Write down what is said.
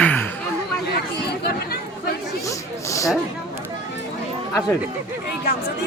হ্যাঁ, আসেন।